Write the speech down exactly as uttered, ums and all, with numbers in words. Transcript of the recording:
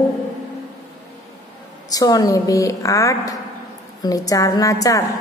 છ ને બે આઠ અને ચારના ચાર.